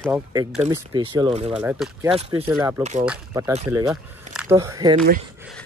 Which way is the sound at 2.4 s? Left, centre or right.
Centre.